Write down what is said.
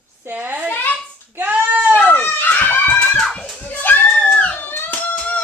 Set, go!